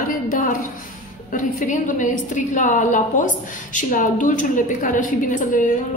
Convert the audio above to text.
Dar referindu-ne strict la post și la dulciurile pe care ar fi bine să le